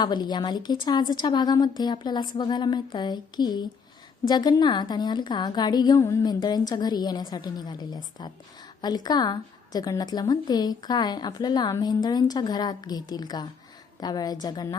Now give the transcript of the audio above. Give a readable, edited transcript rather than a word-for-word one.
सावली या मालिकेच्या आजच्या भागामध्ये आपल्याला असं बघायला मिळतं आहे की जगन्नाथ आणि अलका गाडी घेऊन मेंदळ्यांच्या घरी येण्यासाठी निघालेले असतात. अलका जगन्नाथला म्हणते, काय आपल्याला मेंदळ्यांच्या घरात घेतील का? त्यावेळेस जगन्नाथ.